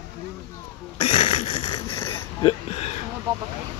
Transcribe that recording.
Мой баба.